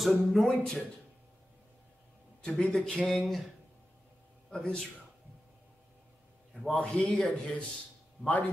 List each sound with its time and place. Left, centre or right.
0.0 s speech: centre
2.4 s speech: centre
3.1 s speech: centre
4.5 s a man's voice: centre
6.7 s speech: centre